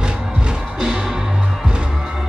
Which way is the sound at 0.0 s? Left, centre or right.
Right.